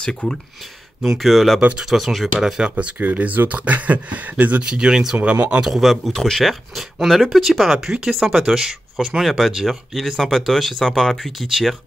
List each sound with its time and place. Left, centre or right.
0.0 s speech: centre
1.0 s speech: centre
1.6 s speech: right
1.9 s speech: centre
2.6 s speech: right
3.0 s speech: right
4.6 s speech: centre
5.1 s speech: right
5.6 s speech: centre
6.1 s speech: centre